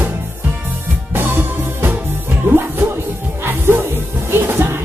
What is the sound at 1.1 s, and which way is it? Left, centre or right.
Music, right.